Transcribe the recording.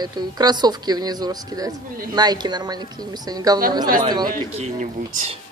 Эту, кроссовки внизу раскидать. Найки нормальные какие-нибудь, а не говно из Нормальные раздевалки. Какие-нибудь.